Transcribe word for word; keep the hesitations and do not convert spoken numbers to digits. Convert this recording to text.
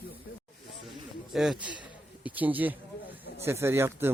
Evet, ikinci sefer yaptığım.